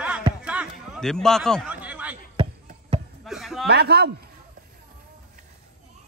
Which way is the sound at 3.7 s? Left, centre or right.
Right.